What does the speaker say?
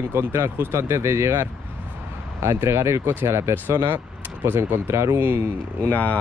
Encontrar justo antes de llegar a entregar el coche a la persona, pues encontrar una